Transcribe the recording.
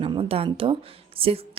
దాంతో 6.